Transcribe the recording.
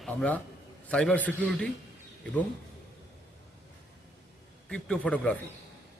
আমরা cyber security এবং crypto photography.